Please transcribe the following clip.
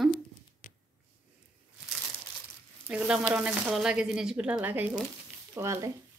এগুলো আমার অনেক ভালো লাগে জিনিসগুলো লাগাইবো ওয়ালে।